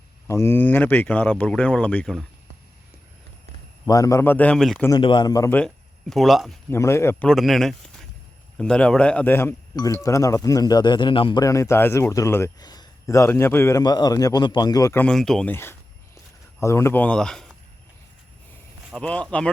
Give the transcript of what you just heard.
അങ്ങനെ പെയ്ക്കണം, റബ്ബർ കൂടെയാണ് വെള്ളം പെയ്ക്കണം. വാനമ്പറമ്പ് അദ്ദേഹം വിൽക്കുന്നുണ്ട്. വാനമ്പറമ്പ് പൂള നമ്മൾ എപ്പോഴും ഇടുന്നതാണ്. എന്തായാലും അവിടെ അദ്ദേഹം വിൽപ്പന നടത്തുന്നുണ്ട്. അദ്ദേഹത്തിന്റെ നമ്പറാണ് ഈ താഴത്ത് കൊടുത്തിട്ടുള്ളത്. ഇതറിഞ്ഞപ്പോൾ, വിവരം അറിഞ്ഞപ്പോൾ ഒന്ന് പങ്കുവെക്കണമെന്ന് തോന്നി, അതുകൊണ്ട് പോന്നതാ. അപ്പോൾ നമ്മുടെ